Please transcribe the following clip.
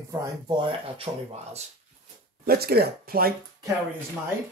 Frame via our trolley rails. Let's get our plate carriers made.